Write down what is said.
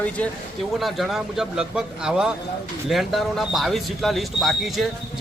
છે. તેઓના જણાવ્યા મુજબ લગભગ આવા લેણદારોના 22 જેટલા લિસ્ટ બાકી છે.